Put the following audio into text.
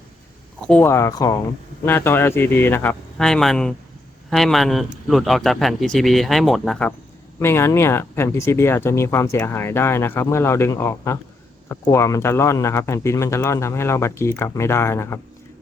ขั้วของหน้าจอ LCD นะครับ ให้มันหลุดออกจากแผ่น PCB ให้หมดนะครับ ไม่งั้นเนี่ยแผ่น PCB อาจจะมีความเสียหายได้นะครับ เมื่อเราดึงออกนะตะกั่วมันจะร่อนนะครับ แผ่นปริ้นมันจะร่อนทำให้เราบัดกรีกลับไม่ได้นะครับ